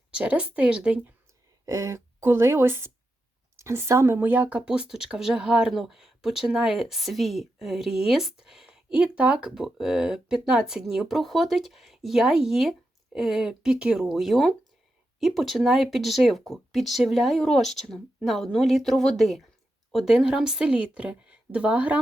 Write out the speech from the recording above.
Через тиждень, коли ось саме моя капусточка вже гарно починає свій ріст, і так 15 днів проходить, я її пікірую і починаю підживку. Підживляю розчином на 1 літру води, 1 грам селітри, 2 грам.